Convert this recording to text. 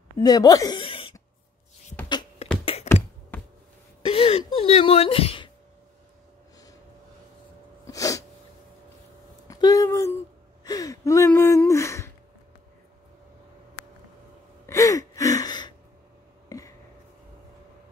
Lemon. Lemon. Lemon. Lemon.